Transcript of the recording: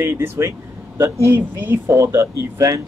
It this way, the EV for the event.